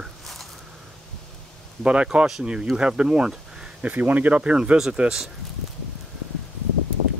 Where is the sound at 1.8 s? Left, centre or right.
Right.